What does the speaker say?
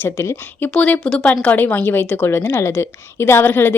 பட்சத்தில் இப்போதே புது பான் கார்டை வாங்கி வைத்துக் கொள்வது நல்லது. இது அவர்களது.